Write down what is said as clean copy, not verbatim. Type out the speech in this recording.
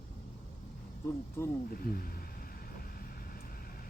둔들이.